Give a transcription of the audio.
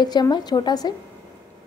1 चम्मच छोटा से।